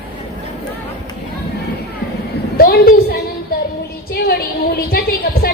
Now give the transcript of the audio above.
2 दिवसानंतर मुलीचे वडील मुलीच्या चेकअपसाठी.